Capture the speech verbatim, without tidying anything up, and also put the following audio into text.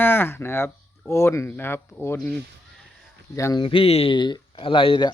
นะครับ โอนนะครับ โอน อย่างพี่อะไรเนี่ย